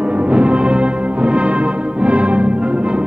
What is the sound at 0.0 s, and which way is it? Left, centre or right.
Music, right.